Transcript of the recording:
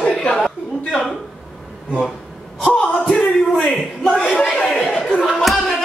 音程ある？ない。はあ、テレビもねえ、ラジオもねえ、車もねえ。